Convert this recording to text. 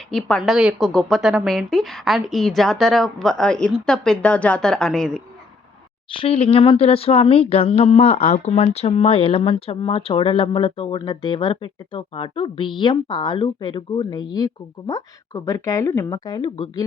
ఈ పండగ యొక్క గొప్పతనం ఏంటి అండ్ ఈ జాతర ఎంత పెద్ద జాతర అనేది. శ్రీ లింగమంతుల స్వామి, గంగమ్మ, ఆకుమంచమ్మ, ఎలమంచమ్మ, చౌడలమ్మలతో ఉన్న దేవరపెట్టెతో పాటు బియ్యం, పాలు, పెరుగు, నెయ్యి, కుంకుమ, కొబ్బరికాయలు, నిమ్మకాయలు, గుగ్గిళ్ళు.